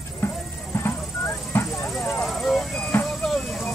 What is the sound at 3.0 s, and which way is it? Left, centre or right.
Vehicle, centre.